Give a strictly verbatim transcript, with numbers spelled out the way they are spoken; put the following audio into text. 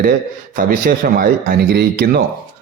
സവിശേഷമായി അനുഗ്രഹിക്കുന്നു.